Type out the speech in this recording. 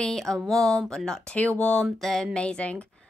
And warm, but not too warm. They're amazing.